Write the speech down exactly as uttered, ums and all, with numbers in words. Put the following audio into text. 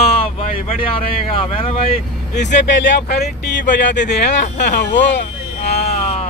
हाँ भाई बढ़िया रहेगा, है ना भाई। इससे पहले आप खाली टी बजाते थे, है ना वो। आ,